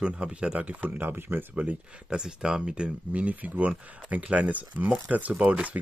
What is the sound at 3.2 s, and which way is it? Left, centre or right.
Speech, right.